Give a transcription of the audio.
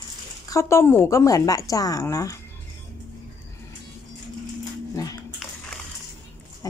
ข้าวต้มหมูก็เหมือนบะจ่างนะ